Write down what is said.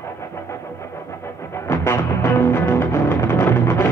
(no speech)